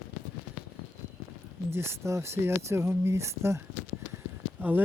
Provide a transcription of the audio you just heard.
Дістався я цього міста. Але